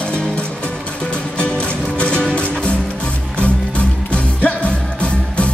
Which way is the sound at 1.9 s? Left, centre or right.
Left.